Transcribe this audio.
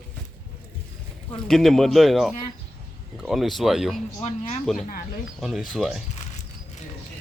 กินได้หมดเลยเนาะ อ่อนสวยอยู่ อ่อนงามขนาดเลย อ่อนสวย